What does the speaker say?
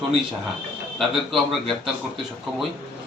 শনি সাহা, তাদেরকেও আমরা গ্রেপ্তার করতে সক্ষম হই।